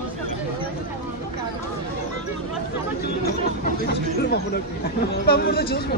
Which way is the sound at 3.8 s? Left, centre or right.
Left.